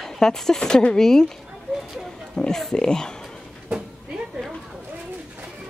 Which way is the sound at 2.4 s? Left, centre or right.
Centre.